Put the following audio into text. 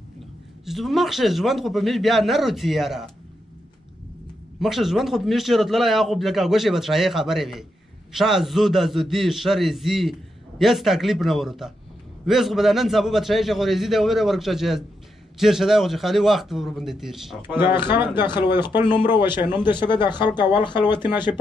مخشه ژوند خو په میش بیا نه روتي یاره. مخشه ژوند خو په میش چې راتللی هغه خو لکه ګوشې بادشاهي خبرې وې. ښه زو ده زودي ښه ریزي هېڅ تکلیف نه ورته. ویس خو به دا نن سبا بادشاهي شي خو ریزي دی وره ورکشه چې چیر شه دی خو چې خالي وخت ورباندې تیر شي. دا خلک د خلوت خپل نوم رو وشي، نوم د څه ده؟ د خلک اول خلوت نشي.